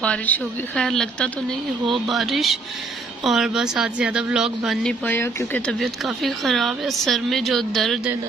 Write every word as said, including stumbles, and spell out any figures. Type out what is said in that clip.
बारिश होगी, खैर लगता तो नहीं हो बारिश। और बस आज ज़्यादा व्लॉग बन नहीं पाया क्योंकि तबीयत काफ़ी ख़राब है, सर में जो दर्द है ना।